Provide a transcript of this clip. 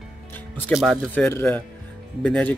उसके बाद फिर बिंदिया जी।